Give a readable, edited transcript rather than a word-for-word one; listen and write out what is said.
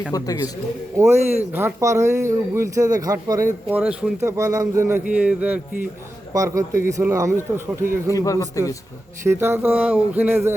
করতে গেছিল? ওই ঘাট পার হয়ে বলছে যে ঘাট পার হয়ে পরে শুনতে পেলাম যে নাকি এটা কি পার করতে গেছিলো। আমি তো সঠিক এখন বুঝতে সেটা তো ওখানে।